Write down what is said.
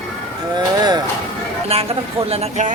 เออ นางก็ต้องคนแล้วนะคะ